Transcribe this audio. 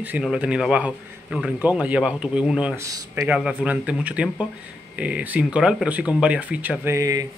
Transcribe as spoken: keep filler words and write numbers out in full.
Si no lo he tenido abajo en un rincón. Allí abajo tuve unas pegadas durante mucho tiempo, eh, sin coral, pero sí con varias fichas de,